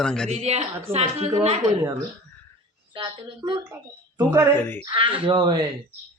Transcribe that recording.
આટલું મસ્તી કરવા કોઈ નહીં આવે. તું કરે જો હવે.